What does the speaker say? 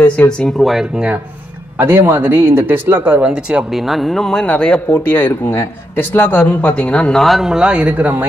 Sales improve ஆயிருக்குங்க. அதே மாதிரி இந்த டெஸ்லா கார் வந்துச்சு அப்படின்னா இன்னுமே நிறைய போட்டியாக இருக்குங்க. டெஸ்லா கார்னு பார்த்தீங்கன்னா நார்மலாக இருக்கிற.